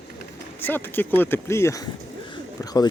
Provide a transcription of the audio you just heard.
Все-таки, коли тепліє, приходить.